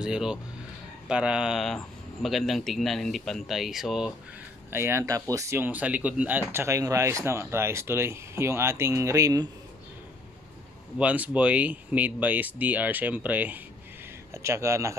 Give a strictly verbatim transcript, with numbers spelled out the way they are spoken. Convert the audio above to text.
zero para magandang tignan, hindi pantay. So ayan, tapos yung sa likod at saka yung rice na rice tuloy, yung ating rim Vance Boy made by S D R syempre, at saka naka